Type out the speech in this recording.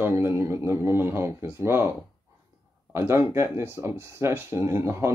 Stronger than the Woman Hulk as well. I don't get this obsession in